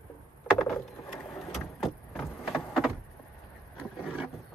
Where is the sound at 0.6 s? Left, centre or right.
Centre.